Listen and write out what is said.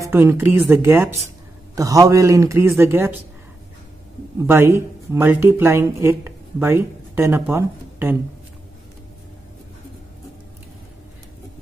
To increase the gaps. So how we will increase the gaps? By multiplying it by 10 upon 10.